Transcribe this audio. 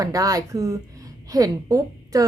ได้คือเห็นปุ๊บเจอ